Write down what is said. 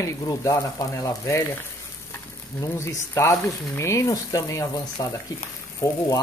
Ele grudar na panela velha, nos estados menos também avançados aqui, fogo